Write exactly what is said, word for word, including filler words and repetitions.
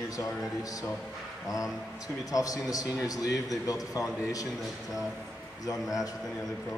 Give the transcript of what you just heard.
Already, so um, it's gonna be tough seeing the seniors leave. They built a foundation that uh, is unmatched with any other program.